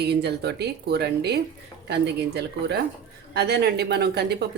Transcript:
గింజలతోటి కూర అండి, కంది గింజల కూర. అదేనండి, మనం కందిపప్పు.